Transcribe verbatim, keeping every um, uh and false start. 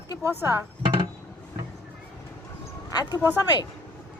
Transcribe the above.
কি পচা? আজকে পচা মেঘ।